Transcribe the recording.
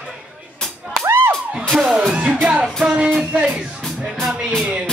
Because you got a funny face, and I mean.